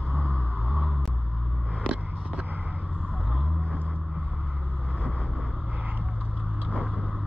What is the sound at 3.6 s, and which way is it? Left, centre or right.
Vehicle, left.